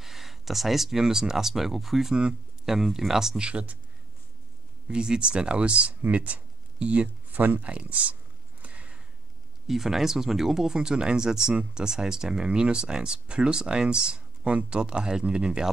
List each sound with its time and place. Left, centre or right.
0.0 s speech: centre
2.1 s speech: centre
2.7 s speech: centre
3.3 s speech: right
4.8 s speech: centre
8.6 s a sound: right
9.7 s speech: centre